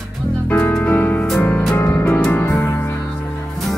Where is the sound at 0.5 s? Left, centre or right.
Left.